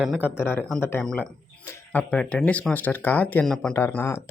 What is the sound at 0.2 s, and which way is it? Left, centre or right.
Speech, left.